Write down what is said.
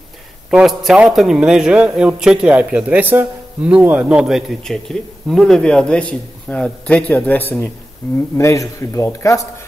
Тоест цялата ни мрежа е от 4 IP адреса, 0, 1, 2, 3, 4, нулевия адрес и третия адрес са ни мрежов и бродкаст.